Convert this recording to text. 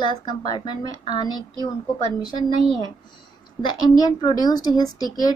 Class compartment में आने की उनको परमिशन नहीं है। The Indian produced his ticket.